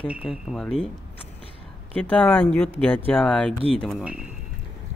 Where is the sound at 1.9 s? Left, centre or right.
Centre.